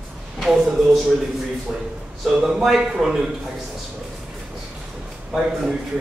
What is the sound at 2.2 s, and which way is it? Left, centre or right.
Speech, centre.